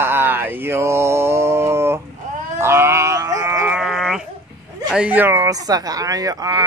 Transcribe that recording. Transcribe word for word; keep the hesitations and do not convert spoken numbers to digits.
Ayo. Ah. Ayo sa kaayo.